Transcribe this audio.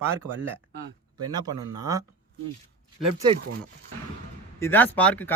Spark வரல. இப்போ என்ன பண்ணணும்னா லெஃப்ட் சைடு போகணும். இதுதான் ஸ்பார்க்கு.